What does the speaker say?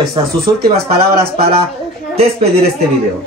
Estas sus últimas palabras para despedir este video.